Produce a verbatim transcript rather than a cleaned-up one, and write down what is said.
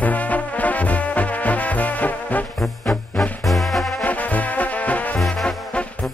(no speech)